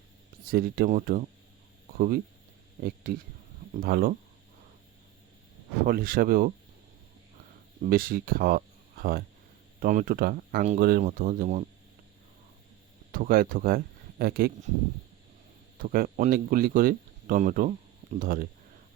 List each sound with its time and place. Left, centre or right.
0.5 s speech: right
5.8 s speech: right
7.9 s speech: right
13.1 s speech: right
15.8 s speech: right